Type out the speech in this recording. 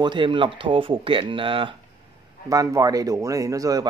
Mua thêm lọc thô phụ kiện van vòi đầy đủ này thì nó rơi vào.